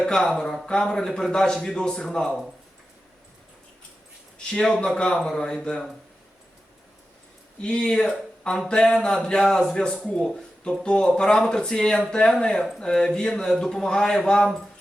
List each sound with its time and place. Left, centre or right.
0.0 s a man's voice: centre
4.5 s a man's voice: centre
7.6 s a man's voice: centre